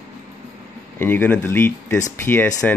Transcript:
And you're gonna delete this PSN